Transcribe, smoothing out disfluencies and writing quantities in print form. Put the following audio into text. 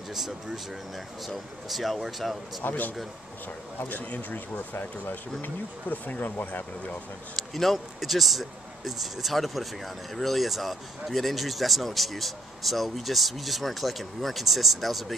Just a bruiser in there. So we'll see how it works out. It's been going good. Sorry. Obviously, injuries were a factor last year, but can you put a finger on what happened to the offense? You know, it's hard to put a finger on it. It really is. We had injuries. That's no excuse. So we just weren't clicking. We weren't consistent. That was the big.